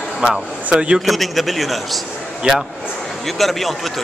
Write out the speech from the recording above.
Wow. So you including the billionaires. Yeah. You've got to be on Twitter.